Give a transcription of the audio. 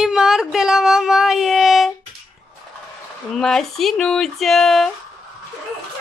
Marc de la mamaie! Mașinuță!